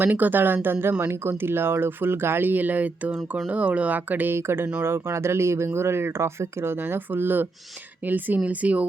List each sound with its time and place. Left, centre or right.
0.0 s speech: right
4.4 s speech: right